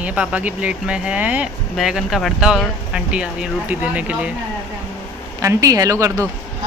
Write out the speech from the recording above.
ये पापा की प्लेट में है बैगन का भरता और आंटी आ रही है रोटी देने के लिए। आंटी हेलो कर दो।